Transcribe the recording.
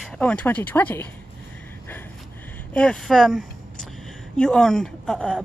Oh, in 2020, if you own a